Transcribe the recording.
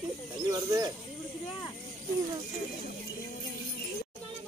தண்ணி வருது.